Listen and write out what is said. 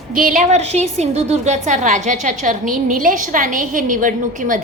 गेल्या वर्षी सिंधुदुर्गाचा राजाच्या चरणी निलेश राणे हे निवडणुकीमध्ये.